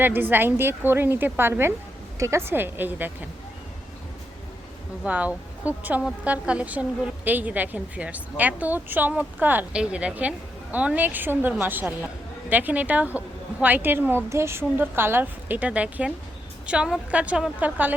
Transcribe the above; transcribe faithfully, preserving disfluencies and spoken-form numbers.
Design দিয়ে করে নিতে পারবেন, ঠিক আছে? এই যে দেখেন, ওয়াও, খুব চমৎকার কালেকশনগুলো। এই যে দেখেন ভিউয়ার্স, এত চমৎকার। এই যে দেখেন, অনেক সুন্দর মাশাআল্লাহ। দেখেন এটা হোয়াইটের মধ্যে সুন্দর কালার। এটা দেখেন, চমৎকার চমৎকার কালেকশন।